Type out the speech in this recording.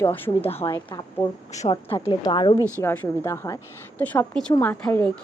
অসুবিধা হয়, কাপড় শর্ট থাকলে তো আরও বেশি অসুবিধা হয়। তো সব কিছু মাথায় রেখে।